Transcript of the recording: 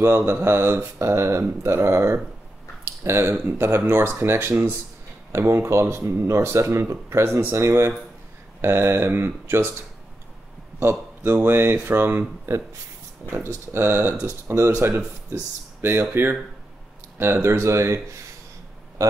Well that have Norse connections. I won't call it Norse settlement, but presence anyway. Just up the way from it, just on the other side of this bay up here, there's a